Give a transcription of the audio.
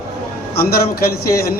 అందరం కలిసి అన్ని.